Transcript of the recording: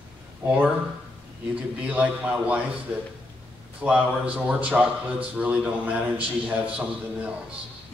Or you could be like my wife, that flowers or chocolates really don't matter and she'd have something else.